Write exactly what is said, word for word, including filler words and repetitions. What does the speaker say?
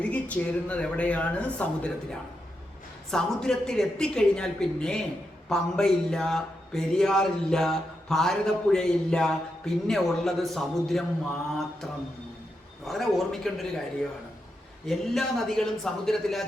ഒഴുകിച്ചേരുന്നത് എവിടെയാണ്? സമുദ്രത്തിലാണ്. സമുദ്രത്തിൽ എത്തിക്കഴിഞ്ഞാൽ പിന്നെ പമ്പയില്ല, പെരിയാറില്ല, ഭാരതപ്പുഴയില്ല, പിന്നെ ഉള്ളത് സമുദ്രം മാത്രം. വളരെ ഓർമ്മിക്കേണ്ട ഒരു കാര്യമാണ്. എല്ലാ നദികളും സമുദ്രത്തിലാണ്.